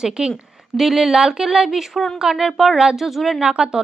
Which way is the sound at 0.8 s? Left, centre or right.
Centre.